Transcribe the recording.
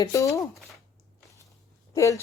ఎటూ తేల్చు.